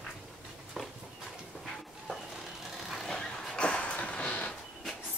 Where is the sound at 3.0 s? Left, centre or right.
Centre.